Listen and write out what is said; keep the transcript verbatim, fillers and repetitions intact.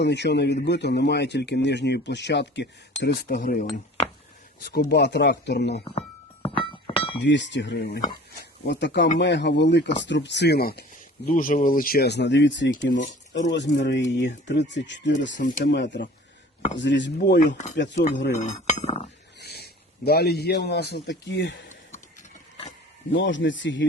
Нічого не відбито, немає тільки нижньої площадки, триста гривень. Скоба тракторна двісті гривень. Ось така мега велика струбцина. Дуже величезна. Дивіться, які ну, розміри її, тридцять чотири сантиметри. З різьбою п'ятсот гривень. Далі є у нас отакі ножниці.